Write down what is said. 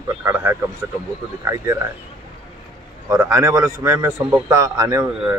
पर खड़ा है, कम से कम वो तो दिखाई दे रहा है। और आने वाले समय में संभवतः आने